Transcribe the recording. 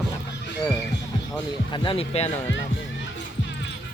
เออ เอานี่ คันเอานี่แปลนเอานั่นรับเลย